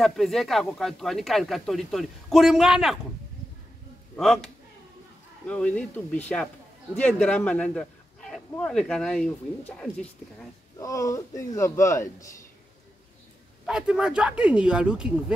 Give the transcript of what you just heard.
Apezekako katwani kali katolitoli. Kuli mwana kuno. Okay. No, we need to be sharp. Ndiye ndalama na ndalama. Muonekana imvi. Nchani chichitika kasi? No, things are bad. But my jogging, you are looking very